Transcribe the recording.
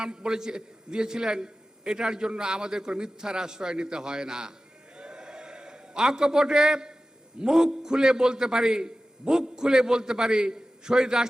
বলেছে দিয়েছিলেন, এটার জন্য আমাদের কোনো মিথ্যার আশ্রয় নিতে হয় না। অকপটে মুখ খুলে বলতে পারি, বুক খুলে বলতে পারি, শহীদ।